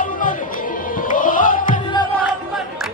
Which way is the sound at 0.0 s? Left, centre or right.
Left.